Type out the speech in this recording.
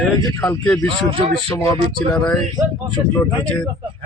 এই যে কালকে বীরসূর্য বিশ্ব মহাবীর চিলারায় শুক্লধ্বজের